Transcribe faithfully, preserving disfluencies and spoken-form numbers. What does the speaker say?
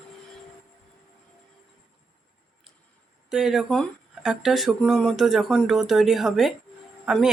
তো এরকম একটা শুকনো মতো যখন ডো তৈরি হবে, আমি।